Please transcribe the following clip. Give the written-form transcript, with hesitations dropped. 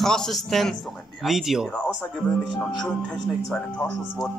Krassesten Video. Ihrer außergewöhnlichen und schönen Technik zu einem Torschuss wurden.